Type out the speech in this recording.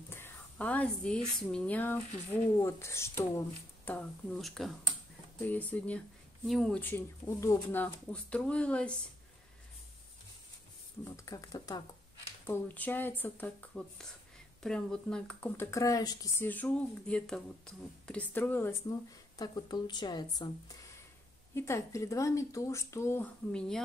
А здесь у меня вот что. Так, немножко я сегодня не очень удобно устроилась. Вот как-то так получается, так вот прям вот на каком-то краешке сижу, где-то вот пристроилась, ну так вот получается. Итак, перед вами то, что у меня.